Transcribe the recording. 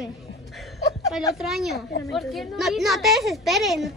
Para el otro año. ¿Por qué no? No, no te desesperes.